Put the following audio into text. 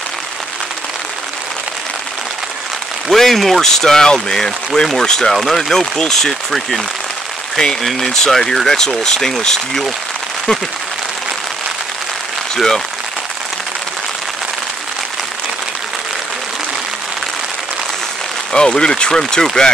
Way more styled, man. Way more styled. No bullshit freaking painting inside here. That's all stainless steel. So. Oh, look at the trim too back.